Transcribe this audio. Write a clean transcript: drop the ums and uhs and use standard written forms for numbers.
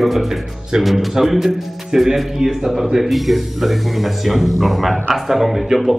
Perfecto, según yo. O sea, obviamente se ve aquí esta parte de aquí que es la difuminación normal, hasta donde yo puedo.